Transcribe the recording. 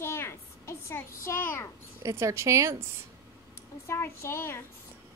Chance. It's our chance. It's our chance? It's our chance.